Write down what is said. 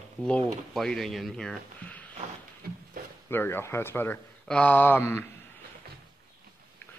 Low lighting in here. There we go. That's better.